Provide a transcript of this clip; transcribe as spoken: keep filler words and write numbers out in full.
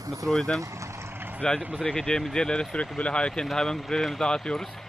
Mısır o yüzden silajlık mısır ekeceğimiz yerlere sürekli böyle kendi hayvan gübrelerimizi dağıtıyoruz.